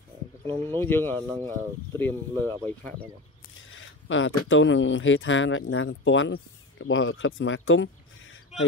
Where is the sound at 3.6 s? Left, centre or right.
Left.